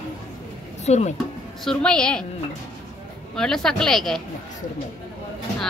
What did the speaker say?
सुरमई. सुरमई आहे. म्हटलं सकलं आहे काय? नाही, सुरमई. हा.